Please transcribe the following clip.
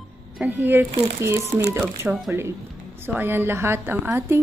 And here, cookies made of chocolate. So, ayan lahat ang ating